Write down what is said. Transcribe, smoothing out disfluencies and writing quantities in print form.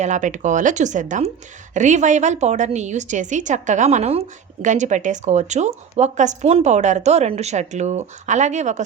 ఎలా పెట్టుకోవాలో చూసేద్దాం. రీవైవల్ పౌడర్ని యూస్ చేసి చక్కగా మనం గంజి పెట్టేసుకోవచ్చు. ఒక్క స్పూన్ పౌడర్తో 2 షర్ట్లు, అలాగే ఒక